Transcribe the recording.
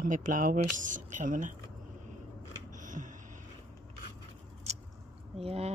May flowers. Ayan mo na. Ayan.